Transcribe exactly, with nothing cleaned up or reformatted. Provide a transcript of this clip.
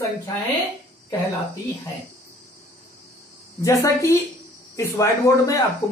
संख्याएं कहलाती हैं। जैसा कि इस व्हाइट बोर्ड में आपको।